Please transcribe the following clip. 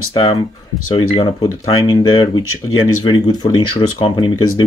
Stamp, so it's gonna put the time in there, which again is very good for the insurance company because they